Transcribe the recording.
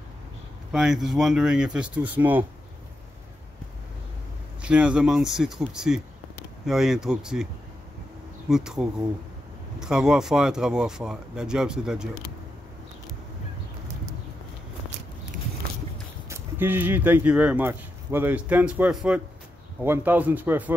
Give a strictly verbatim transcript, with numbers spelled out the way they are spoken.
Client is wondering if it's too small. Le client se demande si c'est trop petit. Il n'y a rien de trop petit. Ou trop gros. Travaux à faire, travaux à faire. La job, c'est de la job. Kijiji, thank you very much. Whether it's ten square foot or one thousand square foot.